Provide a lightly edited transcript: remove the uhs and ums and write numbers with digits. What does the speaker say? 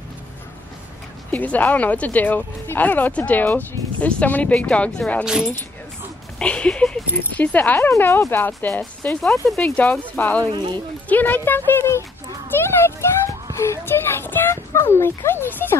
Phoebe said, I don't know what to do. I don't know what to do. There's so many big dogs around me. She said, I don't know about this. There's lots of big dogs following me. Do you like them, Phoebe? Do you like them? Do you like them? Oh my goodness, these are